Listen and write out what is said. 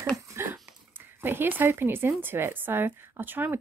But here's hoping it's into it. So I'll try with